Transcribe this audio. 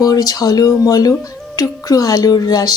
ঝলমল টুকরো আলোর রাশি।